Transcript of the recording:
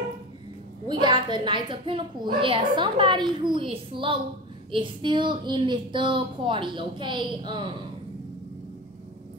We got the Knight of Pentacles. Yeah, somebody who is slow is still in this third party, okay?